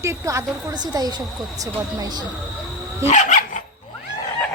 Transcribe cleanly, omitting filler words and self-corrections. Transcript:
একটু আদর করেছি তাই এসব করছে বদমাইশি।